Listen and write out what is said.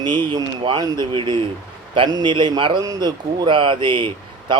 நீயும் வாழ்ந்துவிடு. தன்னிலை மறந்து கூறாதே.